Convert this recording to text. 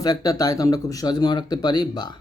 একটা, তাই তো আমরা খুব সহজে মনে রাখতে পারি বা।